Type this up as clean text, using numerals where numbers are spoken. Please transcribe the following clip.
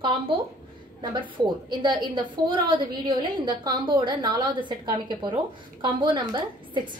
Combo number 4. இந்த ஃபோராவது வீடியோவில் இந்த காம்போவோட நாலாவது செட் காமிக்க போகிறோம். Combo number 6.